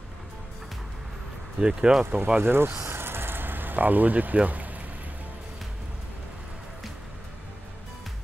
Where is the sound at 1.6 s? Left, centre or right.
Centre.